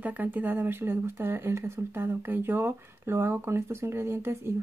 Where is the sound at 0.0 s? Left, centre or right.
Right.